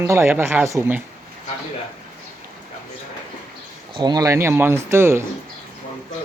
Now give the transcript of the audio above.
เท่าไหร่ครับราคาสูงไหม คันนี่แหละจำไม่ได้ ของอะไรเนี่ยมอนสเตอร์ มอนเตอร์.